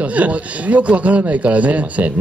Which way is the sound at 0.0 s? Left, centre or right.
Right.